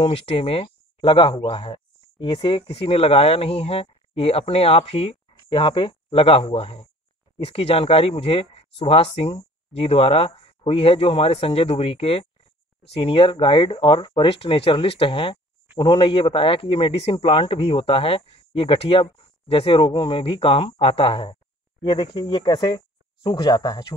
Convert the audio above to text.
Home stay में लगा हुआ है। इसे किसी ने लगाया नहीं है, ये अपने आप ही यहाँ पे लगा हुआ है। इसकी जानकारी मुझे सुभाष सिंह जी द्वारा हुई है, जो हमारे संजय दुबरी के सीनियर गाइड और वरिष्ठ नेचुरलिस्ट हैं। उन्होंने ये बताया कि ये मेडिसिन प्लांट भी होता है, ये गठिया जैसे रोगों में भी काम आता है। ये देखिए, ये कैसे सूख जाता है।